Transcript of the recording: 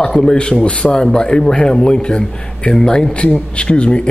Proclamation was signed by Abraham Lincoln in